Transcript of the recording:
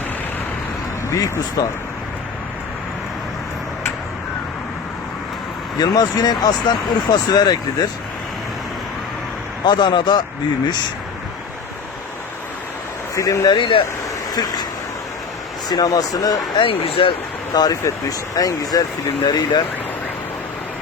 Büyük usta. Yılmaz Güney aslen Urfa Sivereklidir. Adana'da büyümüş. Filmleriyle Türk sinemasını en güzel tarif etmiş. En güzel filmleriyle.